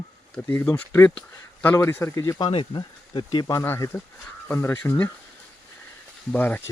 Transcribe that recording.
तर ते एकदम स्ट्रेट तलवारीसारखे जे पानं आहेत ना, तर ते पानं आहेत 15-0-12चे.